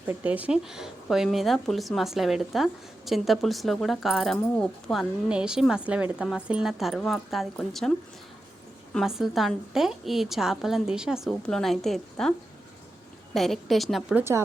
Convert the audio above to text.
పెట్టేసి పొయ్యి మీద పులుసు మసల పెడతా. చింతపులుసులో కూడా కారము ఉప్పు అన్నీ వేసి మసల పెడతా. మసిలిన తర్వాత అది కొంచెం మసులుతా అంటే ఈ చేపలను తీసి ఆ సూప్లోనైతే ఎత్తా. డైరెక్ట్ వేసినప్పుడు.